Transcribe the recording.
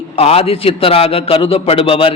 ஆதிசித்தராக கருதப்படுபவர்.